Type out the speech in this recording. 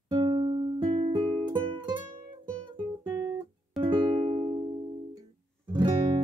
(no speech)